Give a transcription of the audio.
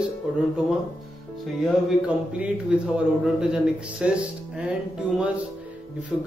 Odontoma. So here we complete with our odontogenic cyst and tumors. If you